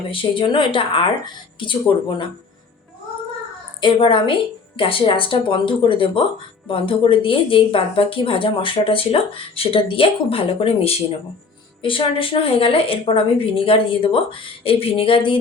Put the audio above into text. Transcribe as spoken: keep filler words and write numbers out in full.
সেই জন্য এটা আর কিছু করব না। এরপর আমি গ্যাসের আঁচটা বন্ধ করে দেব। বন্ধ করে দিয়ে যেই বাদবাকি ভাজা মশলাটা ছিল সেটা দিয়ে খুব ভালো করে মিশিয়ে নেব। মেশানো টেশানো হয়ে গেলে এরপর আমি ভিনিগার দিয়ে দেবো। এই ভিনিগার দিয়ে।